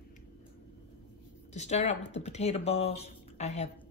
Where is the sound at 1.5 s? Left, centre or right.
Centre.